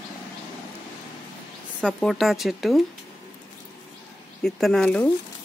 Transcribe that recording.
సపోటా చెట్టు విత్తనాలు.